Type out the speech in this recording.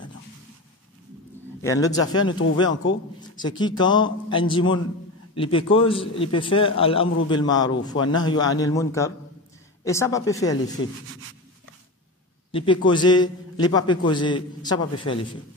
E enn lot zafer nou trouve ankor, se ki kan enn dimoun, li pe koz, li pe fer al-amru bil ma'ruf wa nahyu anil munkar, e sa pa pe fer lefe. Li pe koze, li pa pe koze, sa pa pe fer lefe.